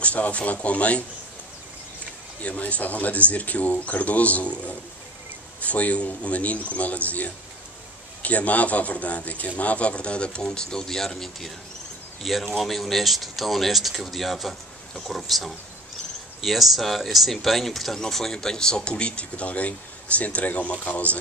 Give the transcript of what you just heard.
Estava a falar com a mãe e a mãe estava-me a dizer que o Cardoso foi um menino, como ela dizia, que amava a verdade, que amava a verdade a ponto de odiar a mentira. E era um homem honesto, tão honesto que odiava a corrupção. E esse empenho, portanto, não foi um empenho só político de alguém que se entrega a uma causa.